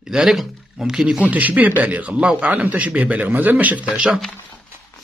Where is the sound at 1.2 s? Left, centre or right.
Right.